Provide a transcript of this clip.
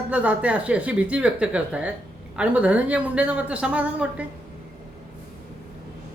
जाते अशी अशी भीती व्यक्त करतायत आणि मग धनंजय मुंडेंना मात्र समाधान वाटते.